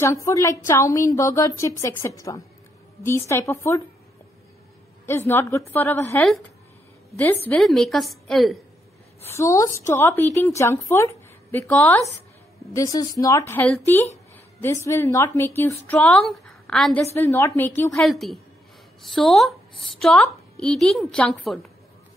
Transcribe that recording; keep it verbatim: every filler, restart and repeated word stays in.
Junk food like chow mein, burger, chips, et cetera. These type of food is not good for our health. This will make us ill. So stop eating junk food because this is not healthy. This will not make you strong and this will not make you healthy. So stop eating junk food.